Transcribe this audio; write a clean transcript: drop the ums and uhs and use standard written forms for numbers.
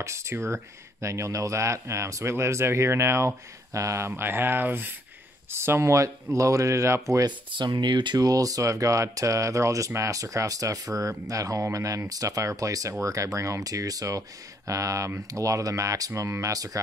Tour, then you'll know that. So it lives out here now. I have somewhat loaded it up with some new tools. So I've got, they're all just Mastercraft stuff for at home, and then stuff I replace at work I bring home too. So a lot of the Maximum Mastercraft.